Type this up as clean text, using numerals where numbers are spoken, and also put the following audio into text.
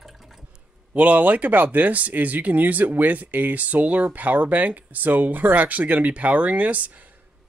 What I like about this is you can use it with a solar power bank. So we're actually going to be powering this.